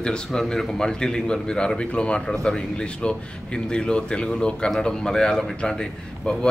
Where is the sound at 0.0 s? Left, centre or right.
Centre.